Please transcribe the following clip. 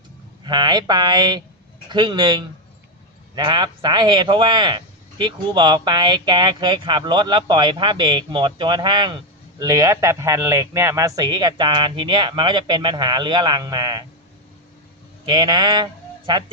หายไปครึ่งหนึ่ง นะครับ สาเหตุเพราะว่าที่ครูบอกไปแกเคยขับรถแล้วปล่อยผ้าเบรกหมดจนกระทั่งเหลือแต่แผ่นเหล็กเนี่ยมาสีกับจานทีเนี้ยมันก็จะเป็นปัญหาเรื้อรังมา โอเคนะชัด